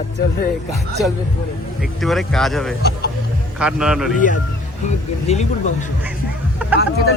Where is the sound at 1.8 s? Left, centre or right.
Centre.